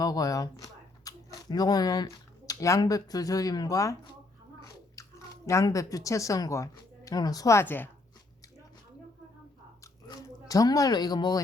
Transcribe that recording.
먹어요. 요거는 양배추 조림과 양배추 채 썬 거. 이거는 소화제. 정말로 이거 먹으.